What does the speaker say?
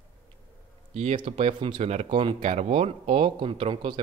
Y esto puede funcionar con carbón o con troncos de